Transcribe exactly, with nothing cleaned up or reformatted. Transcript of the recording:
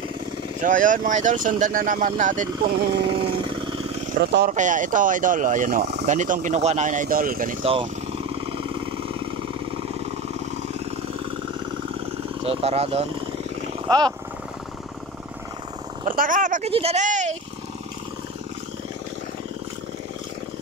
So ayun mga idol, sundan na naman natin itong rotor. Kaya ito idol, ayun o. Ganito ang kinukuha namin idol, ganito. So tara doon. Oh! Pertaka, bakit dito?